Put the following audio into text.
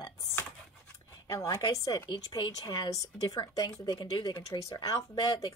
And like I said, each page has different things that they can do. They can trace their alphabet. They can